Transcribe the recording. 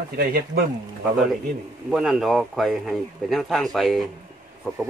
สิได้เฮ็ดบึ้ม ข้อยก็เลยบ่นั่นดอก ข่อยให้เป็นแนวทางไป ข้อยก็บ